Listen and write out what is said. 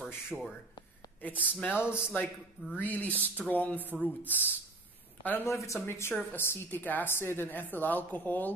For sure. It smells like really strong fruits. I don't know if it's a mixture of acetic acid and ethyl alcohol.